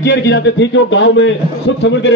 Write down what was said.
Care की जाती थी कि वो गांव में सुख समृद्धि।